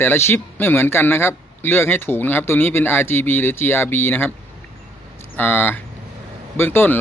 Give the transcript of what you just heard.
แต่ละชิปไม่เหมือนกันนะครับ เลือกให้ถูกนะครับ ตรงนี้เป็น RGB หรือ GRB นะครับ เบื้องต้น